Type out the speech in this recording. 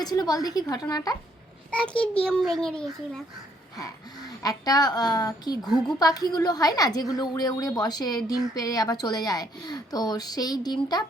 হয়েছিল বল দেখি ঘটনাটা। পাখি ডিম ভেঙে দিয়েছিলাম। হ্যাঁ, একটা কি ঘুঘু পাখিগুলো হয় না, যেগুলো উড়ে উড়ে বসে, ডিম পেড়ে আবার চলে যায়, তো সেই ডিমটা।